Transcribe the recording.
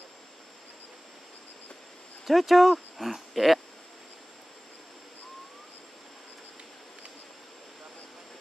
Cucu. Ya.